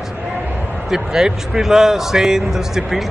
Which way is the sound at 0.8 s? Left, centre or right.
Centre.